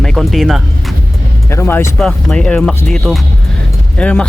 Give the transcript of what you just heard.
May konti na. Pero maayos pa, may Air Max dito. Air Max.